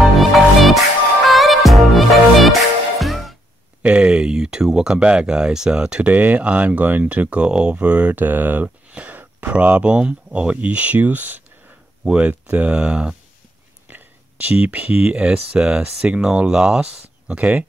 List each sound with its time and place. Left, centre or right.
0.0 s music: centre
3.8 s a sound: centre
4.6 s speech: centre
6.0 s speech: right
8.6 s a sound: right
9.4 s speech: right
12.0 s speech: right
13.8 s a sound: right
15.1 s speech: centre